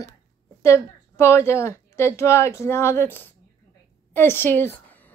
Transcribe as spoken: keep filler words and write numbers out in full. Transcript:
The border, the drugs, and all the issues.